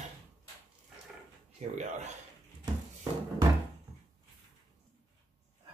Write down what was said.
Here we are.